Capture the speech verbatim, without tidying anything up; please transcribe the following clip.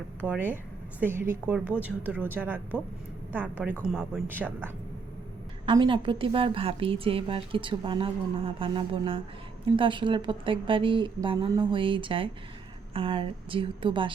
তারপরে সেহরি করব, যেহেতু রোজা রাখবো, তারপরে ঘুমাবো ইনশাল্লাহ। আমি না প্রতিবার ভাবি যে এবার কিছু বানাবো না বানাবো না, কিন্তু আসলে প্রত্যেকবারই বানানো হয়েই যায়। আর যেহেতু বাসা।